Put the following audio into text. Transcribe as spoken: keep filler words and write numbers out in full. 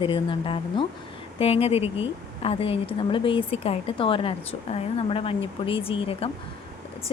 തിരുകുന്നുണ്ടായിരുന്നു. തേങ്ങ തിരുകി അത് കഴിഞ്ഞിട്ട് നമ്മൾ ബേസിക്കായിട്ട് തോരൻ അരച്ചു. അതായത് നമ്മുടെ മഞ്ഞൾപ്പൊടി, ജീരകം.